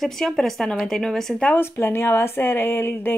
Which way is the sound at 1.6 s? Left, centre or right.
Left.